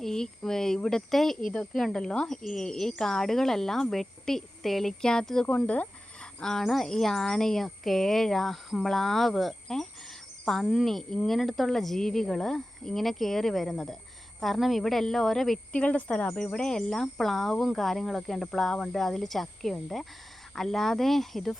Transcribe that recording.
ഇവിടുത്തെ ഇതൊക്കെ ഉണ്ടല്ലോ, ഈ കാടുകളെല്ലാം വെട്ടി തെളിക്കാത്തത് കൊണ്ട് ആണ് ഈ ആനയും കേഴ, മ്ലാവ്, പന്നി ഇങ്ങനത്തുള്ള ജീവികൾ ഇങ്ങനെ കയറി വരുന്നത്. കാരണം ഇവിടെ എല്ലാം ഓരോ വ്യക്തികളുടെ സ്ഥലമാണ്. അപ്പോൾ ഇവിടെ എല്ലാം പ്ലാവും കാര്യങ്ങളൊക്കെ ഉണ്ട്. പ്ലാവുണ്ട്, അതിൽ ചക്കയുണ്ട്. അല്ലാതെ ഇത്.